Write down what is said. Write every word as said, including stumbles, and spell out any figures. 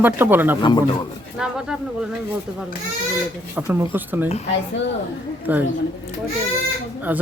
নাম্বারটা বলেন আপনার বোনের। নাম্বারটা বলেন। নাম্বারটা আপনি বলেন, আমি বলতে পারবো না, আপনি বলে দেন। আপনার মুখস্থ নেই তাই? আচ্ছা।